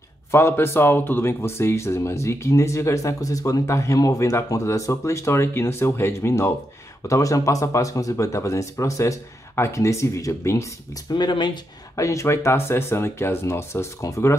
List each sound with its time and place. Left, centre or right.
0.3 s speech: left
11.1 s speech: left
12.0 s speech: left